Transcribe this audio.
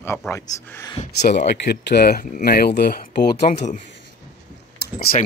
uprights so that I could nail the boards onto them. Same.